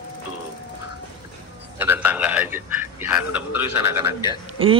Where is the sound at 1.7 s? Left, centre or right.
Centre.